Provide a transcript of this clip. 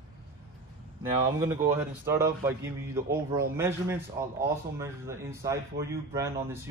Now I'm gonna go ahead and start off by giving you the overall measurements. I'll also measure the inside for you. Brand on this